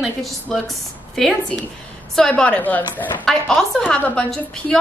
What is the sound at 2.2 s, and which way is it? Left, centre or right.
A woman's voice, centre.